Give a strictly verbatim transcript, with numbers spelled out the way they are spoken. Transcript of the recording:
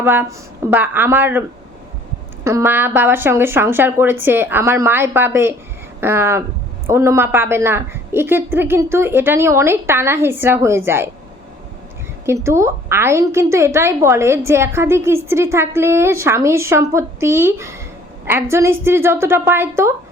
বাবা বা আমার মা বাবার সঙ্গে সংসার করেছে, আমার মাই পাবে, অন্য মা পাবে না। এক্ষেত্রে কিন্তু এটা নিয়ে অনেক টানা হেঁচড়া হয়ে যায়। কিন্তু আইন কিন্তু এটাই বলে যে একাধিক স্ত্রী থাকলে স্বামীর সম্পত্তি একজন স্ত্রী যতটা পায় তো।